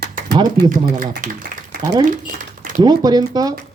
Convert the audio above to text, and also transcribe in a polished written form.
भारतीय समाजाला लागतील. कारण जोपर्यंत